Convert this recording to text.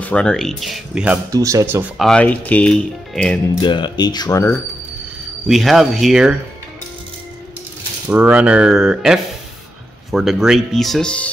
Runner H. We have two sets of I, K, and H runner. We have here runner F for the gray pieces.